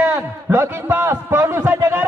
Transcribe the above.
Looking pass Paulusa jaga।